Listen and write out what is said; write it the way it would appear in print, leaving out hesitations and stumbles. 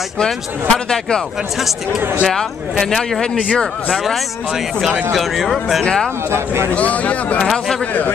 Right, Glenn? How did that go? Fantastic. Yeah? And now you're heading to Europe, is that right? I'm going to go to Europe. And Yeah? And how's everything?